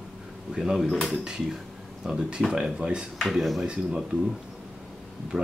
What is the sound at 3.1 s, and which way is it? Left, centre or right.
Speech, centre.